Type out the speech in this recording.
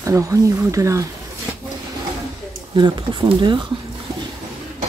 Alors au niveau de la profondeur,